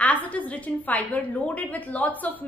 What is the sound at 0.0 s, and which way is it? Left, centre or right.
A woman's voice, left.